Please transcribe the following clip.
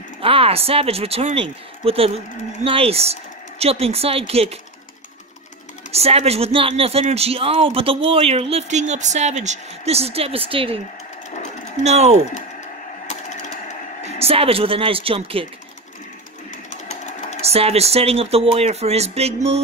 Ah, Savage returning with a nice jumping sidekick. Savage with not enough energy. Oh, but the Warrior lifting up Savage. This is devastating. No. Savage with a nice jump kick. Savage setting up the Warrior for his big move.